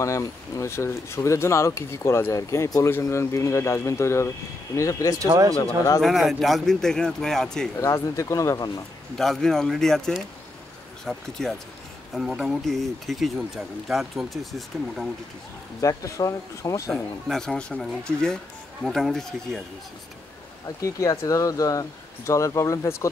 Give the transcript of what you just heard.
মানে সুবিধার জন্য আরও কী কী করা যায় আর কি। এই পলিউশন, বিভিন্ন জায়গায় ডাস্টবিন তৈরি হবে, এমনি সব প্রেস কোনো ব্যাপার না, না, ডাস্টবিন তো এখানে তো ভাই আছে, রাজনীতির কোনো ব্যাপার না। ডাস্টবিন অলরেডি আছে, সব কিছুই আছে, আর মোটামুটি ঠিকই চলছে এখন, যা চলছে সিস্টেম মোটামুটি ঠিক। ব্যাগটা সরানো একটু সমস্যা নেই? না, সমস্যা না, বলছি যে মোটামুটি ঠিকই আছে সিস্টেম। আর কি কি আছে ধরো জলের প্রবলেম ফেস।